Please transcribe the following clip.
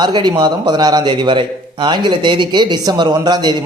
மார்கழி மாதம் 16ஆம் தேதி வரை. ஆங்கில தேதிக்கு டிசம்பர் 1ஆம் தேதி.